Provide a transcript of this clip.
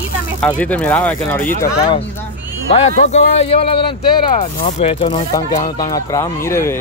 Así te miraba, que en la orillita estaba. Vaya, Coco, vaya, lleva la delantera. No, pero estos no están quedando tan atrás, mire, ve.